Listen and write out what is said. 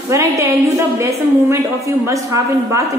When I tell you the blessed moment of you must have in bath.